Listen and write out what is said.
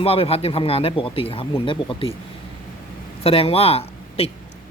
ว่าใบพัดยังทำงานได้ปกตินะครับ หมุนได้ปกติ แสดงว่าติด